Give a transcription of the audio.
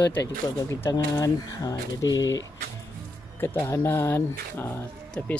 Tak cukup kaki tangan, jadi ketahanan, tapi.